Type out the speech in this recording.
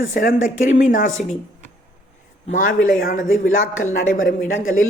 சிறந்த கிருமி நாசினி. மாவிலையானது விழாக்கள் நடைபெறும் இடங்களில்.